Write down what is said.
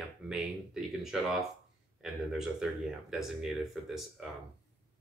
Amp main that you can shut off, and then there's a 30 amp designated for this.